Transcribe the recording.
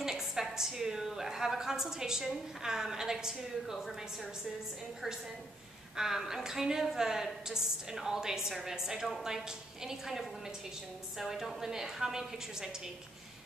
Can expect to have a consultation. I like to go over my services in person. I'm kind of just an all-day service. I don't like any kind of limitations, so I don't limit how many pictures I take.